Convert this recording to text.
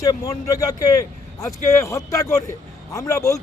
মনরেগাকে আজকে হত্যা করে আমরা বলতে।